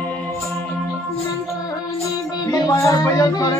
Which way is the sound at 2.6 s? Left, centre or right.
Left.